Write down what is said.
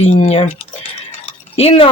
І на